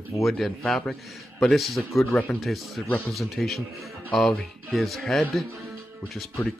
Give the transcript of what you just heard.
Wood and fabric, but this is a good representation of his head, which is pretty